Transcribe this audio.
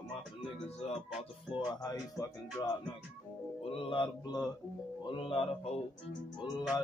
Mopping niggas up off the floor, how you fucking drop, nigga. With a lot of blood, with a lot of hoes, with a lot of.